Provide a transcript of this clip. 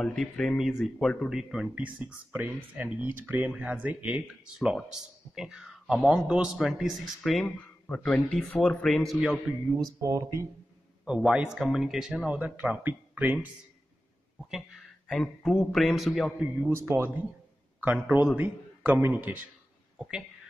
Multiframe is equal to the 26 frames and each frame has a 8 slots. Okay, among those 26 frame, 24 frames we have to use for the voice communication or the traffic frames. Okay, and 2 frames we have to use for the control the communication. Okay.